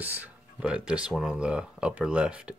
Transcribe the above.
But this one on the upper left